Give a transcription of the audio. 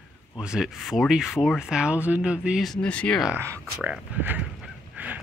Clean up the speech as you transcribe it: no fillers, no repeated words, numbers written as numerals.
Was it 44,000 of these in this year? Ah, crap.